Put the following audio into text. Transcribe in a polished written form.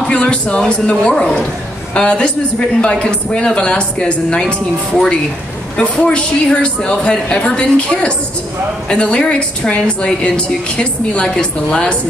Popular songs in the world. This was written by Consuelo Velasquez in 1940, before she herself had ever been kissed. And the lyrics translate into "Kiss me like it's the last